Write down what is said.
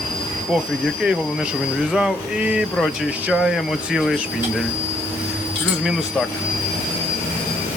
Пофіг який, головне, щоб він влізав. І прочищаємо цілий шпіндель. Плюс-мінус так.